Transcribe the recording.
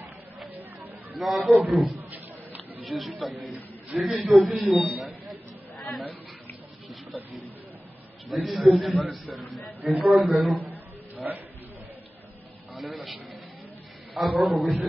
Nɔ ko blo. Jésus t'a guéri. Jésus tó bí yo. Amen. Amen. Jésus t'a guéri. Tu vas le servir. Nǹkan ìgbẹ́nu. Hein? Enlevez la chaîne. Asọ̀rọ̀ kò gbé.